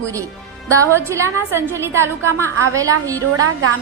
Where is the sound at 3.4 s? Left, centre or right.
Right.